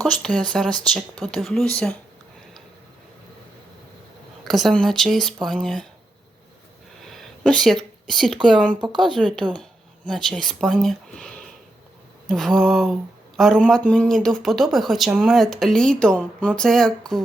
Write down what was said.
Коштує, я зараз чек подивлюся. Казав, наче Іспанія. Ну, сітку я вам показую, то наче Іспанія. Вау! Аромат мені до вподоби, хоча мед літом, ну це як.